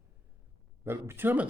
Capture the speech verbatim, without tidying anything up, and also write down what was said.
Ben bitiremedim.